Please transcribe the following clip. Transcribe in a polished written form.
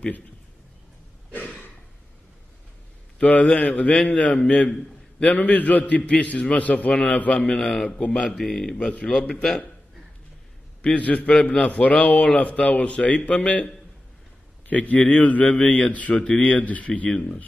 Πίστης. Τώρα δεν νομίζω ότι η πίστη μας αφορά να φάμε ένα κομμάτι βασιλόπιτα. Πίστης πρέπει να αφορά όλα αυτά όσα είπαμε και κυρίως βέβαια για τη σωτηρία της ψυχής μας.